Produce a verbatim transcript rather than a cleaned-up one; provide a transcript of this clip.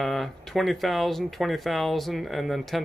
Uh, twenty thousand, twenty thousand, and then ten.